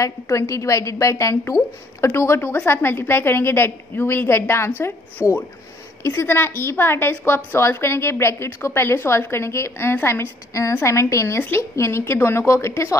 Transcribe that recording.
20 divided by 10 2, और 2 को 2 के साथ मल्टीप्लाई करेंगे, that you will get the answer 4। इसी तरह ई पार्ट है, इसको आप सॉल्व करेंगे, ब्रैकेट्स को पहले सॉल्व करेंगे साइमल्टेनियसली, यानी कि दोनों को इकट्ठे।